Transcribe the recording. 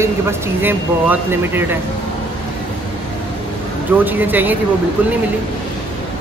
इनके पास चीज़ें बहुत लिमिटेड हैं, जो चीज़ें चाहिए थी वो बिल्कुल नहीं मिली।